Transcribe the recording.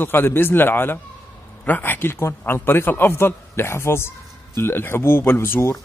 القادم بإذن الله تعالى راح أحكي لكم عن الطريقة الأفضل لحفظ الحبوب والبذور.